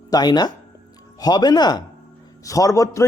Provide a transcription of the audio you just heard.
তাই না? হবে না? সর্বত্র।